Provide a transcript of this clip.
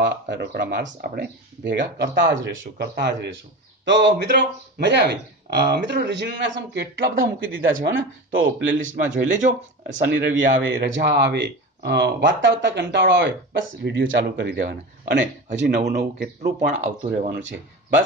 રોકડા માર્ક્સ આપણે ભેગા કરતા જ રહેશું, કરતા જ રહેશું. તો મિત્રો, મજા આવી. મિત્રો, રિઝનિંગના સમ કેટલા બધા મૂકી દીધા છે ને, તો પ્લેલિસ્ટમાં જોઈ લેજો. શનિ રવિ આવે, રજા આવે, વાંચતા વાંચતા કંટાળો આવે, બસ વિડીયો ચાલુ કરી દેવાના અને હજી નવું નવું કેટલું પણ આવતું રહેવાનું છે. બસ.